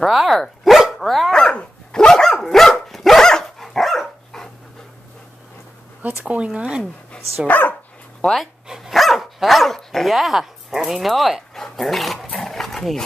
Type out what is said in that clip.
Rawr! Rawr! What's going on, sir? What? Huh? Yeah, I know it. Hey.